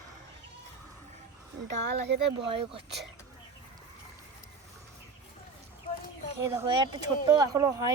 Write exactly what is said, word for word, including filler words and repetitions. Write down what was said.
ডাল আছে তাই ভয় করছে। এই দেখো, একটা ছোট্ট এখনো হয়।